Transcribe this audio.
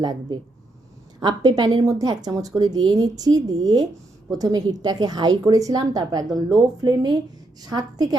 লাগবে। আপ্পে প্যানের মধ্যে এক চামচ করে দিয়ে নিচ্ছি। দিয়ে প্রথমে হিটটাকে হাই করেছিলাম, তারপর একদম লো ফ্লেমে 7 থেকে